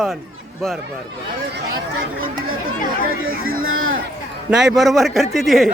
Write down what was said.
बर बर बर. नाही, बरोबर करते ते.